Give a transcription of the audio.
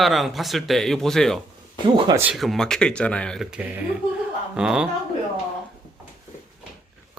봤을 때 이거 보세요. view가 지금 막혀 있잖아요. 이렇게. 안 어? 본다고요.